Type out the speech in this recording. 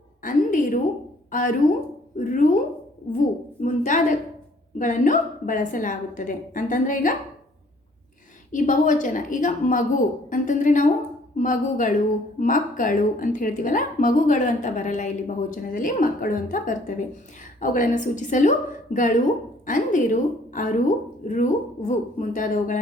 ಅಂದಿರು, ಅರು, ರು, ವು ಮುಂತಾದಗಳನ್ನು ಬಳಸಲಾಗುತ್ತದೆ. ಅಂತಂದರೆ ಈಗ ಈ ಬಹುವಚನ, ಈಗ ಮಗು ಅಂತಂದರೆ ನಾವು ಮಗುಗಳು, ಮಕ್ಕಳು ಅಂತ ಹೇಳ್ತೀವಲ್ಲ, ಮಗುಗಳು ಅಂತ ಬರಲ್ಲ ಇಲ್ಲಿ ಬಹುವಚನದಲ್ಲಿ, ಮಕ್ಕಳು ಅಂತ ಬರ್ತವೆ. ಅವುಗಳನ್ನು ಸೂಚಿಸಲು ಗಳು, ಅಂದಿರು, ಅರು, ರು, ವು ಮುಂತಾದವುಗಳನ್ನು.